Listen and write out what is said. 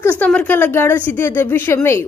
Kasta marka la gaadho 8-da bisha May.